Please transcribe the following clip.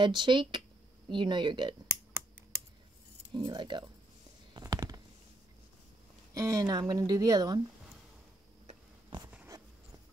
Head shake, you know you're good. And you let go. And I'm going to do the other one.